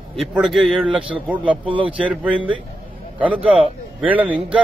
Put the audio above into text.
ఇప్పటికే 7 లక్షల కోట్ల అప్పుల్లోకి చేరిపోయింది. కనుక వీళ్ళని ఇంకా